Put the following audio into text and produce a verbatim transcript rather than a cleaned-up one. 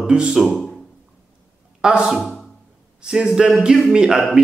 Do so. ASUU: Since dem give me admission.